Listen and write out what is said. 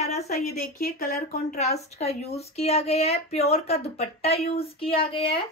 प्यारा सा ये देखिए कलर कॉन्ट्रास्ट का यूज किया गया है, प्योर का दुपट्टा यूज किया गया है।